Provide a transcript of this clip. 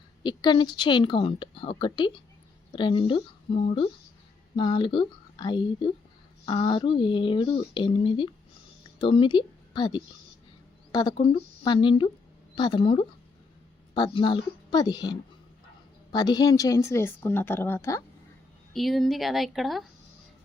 ఇక్కడ నుంచి chain count 1 2 3 4 5 6 7 8 9 10 11 12 13 14 15. 15 chains వేసుకున్న తర్వాత ఇది ఉంది కదా ఇక్కడ.